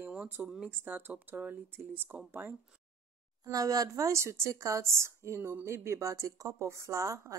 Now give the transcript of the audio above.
You want to mix that up thoroughly till it's combined. And I will advise you take out, maybe about a cup of flour.